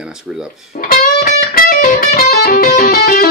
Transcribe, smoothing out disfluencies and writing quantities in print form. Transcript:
I screwed it up.